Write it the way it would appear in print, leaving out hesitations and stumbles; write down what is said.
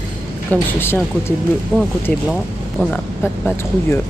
Comme ceci, un côté bleu ou un côté blanc. On n'a pas de patrouille.